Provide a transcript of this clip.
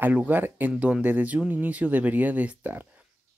Al lugar en donde desde un inicio debería de estar.